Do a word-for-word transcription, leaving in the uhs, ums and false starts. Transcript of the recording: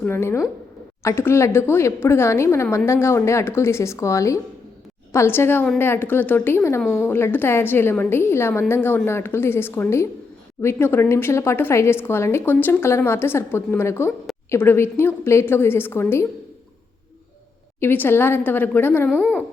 నేను అటుకుల లడ్డుకు ఎప్పుడు కానీ మనం మందంగా ఉండే అటుకులు తీసేసుకోవాలి. పల్చగా ఉండే అటుకులతోటి మనము లడ్డు తయారు చేయలేమండి. ఇలా మందంగా ఉన్న అటుకులు తీసేసుకోండి. వీటిని ఒక రెండు నిమిషాల పాటు ఫ్రై చేసుకోవాలండి. కొంచెం కలర్ మారితే సరిపోతుంది మనకు. ఇప్పుడు వీటిని ఒక ప్లేట్లోకి తీసేసుకోండి. ఇవి చల్లారేంత వరకు కూడా మనము